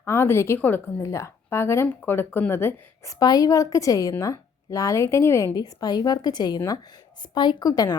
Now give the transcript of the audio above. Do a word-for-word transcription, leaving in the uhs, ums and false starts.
ആദിലയ്ക്ക് കൊടുക്കുന്നില്ല. പകരം കൊടുക്കുന്നത് സ്പൈ വർക്ക് ചെയ്യുന്ന, ലാലേട്ടന് വേണ്ടി സ്പൈ വർക്ക് ചെയ്യുന്ന സ്പൈക്കുട്ടനാണ്.